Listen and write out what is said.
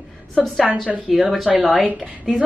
Substantial heel, which I like. These